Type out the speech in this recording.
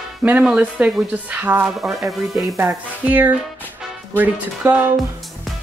Minimalistic, we just have our everyday bags here, ready to go.